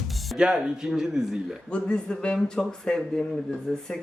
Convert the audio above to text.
Gel ikinci diziyle. Bu dizi benim çok sevdiğim bir dizi.